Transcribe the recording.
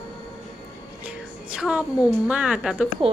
ชอบมุมมากอะทุกคน